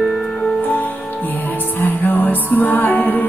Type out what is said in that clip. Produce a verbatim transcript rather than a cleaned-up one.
Yes, I know a smile.